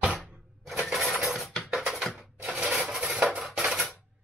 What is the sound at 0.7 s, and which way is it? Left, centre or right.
Shatter, centre.